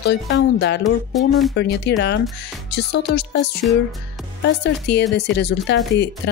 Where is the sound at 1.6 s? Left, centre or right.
Left.